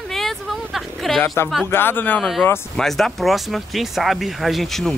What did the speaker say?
Mesmo, vamos dar crédito. Já tava bugado, né, o negócio. Mas da próxima, quem sabe a gente não